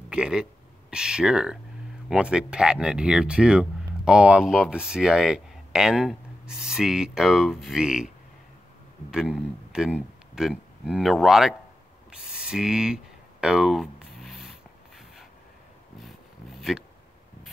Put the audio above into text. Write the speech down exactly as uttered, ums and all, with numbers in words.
Get it? Sure. Once they patent it here too. Oh, I love the C I A. N C O V. The, the, the neurotic C O V.